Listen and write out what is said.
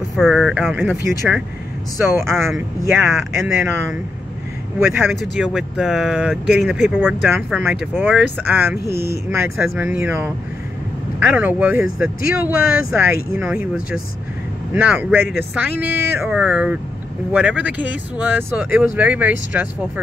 For in the future. So yeah, and then with having to deal with the getting the paperwork done for my divorce, my ex-husband, you know, I don't know what the deal was. You know, he was just not ready to sign it or whatever the case was. So it was very, very stressful for